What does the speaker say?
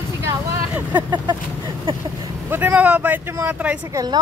Sigawan. Buti mababait yung mga tricycle, no?